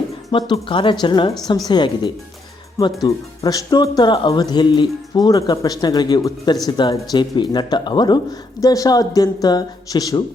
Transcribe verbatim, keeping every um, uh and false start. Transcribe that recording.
ಮತ್ತು ಕಾರ್ಯಾಚರಣಾ ಸಂಸ್ಥೆಯಾಗಿದೆ. ಮತ್ತು ಪ್ರಶ್ನೋತ್ತರ ಅವಧಿಯಲ್ಲಿ ಪೂರಕ ಪ್ರಶ್ನೆಗಳಿಗೆ ಉತ್ತರಿಸಿದ ಜೆ ಪಿ ನಡ್ಡಾ ಅವರು, ದೇಶಾದ್ಯಂತ ಶಿಶು.